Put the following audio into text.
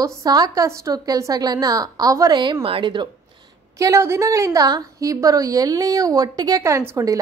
ಸಾಕಷ್ಟು ಕೆಲಸಗಳನ್ನು ಅವರೇ ಮಾಡಿದರು. ಕೆಲವು ದಿನಗಳಿಂದ ಇಬ್ಬರು ಎಲ್ಲಿಯೂ ಒಟ್ಟಿಗೆ ಕಾಣಿಸ್ಕೊಂಡಿಲ್ಲ.